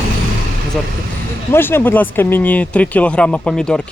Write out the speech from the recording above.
Помідорки. Можна, будь ласка, мені 3 кілограма помідорки?